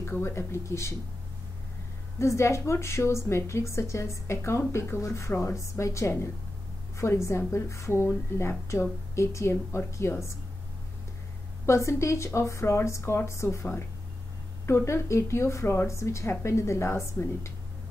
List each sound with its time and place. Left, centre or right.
0.0 s a woman's voice: left
2.1 s a woman's voice: left
11.6 s a woman's voice: left